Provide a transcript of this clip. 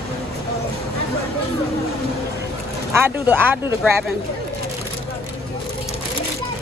I do the grabbing.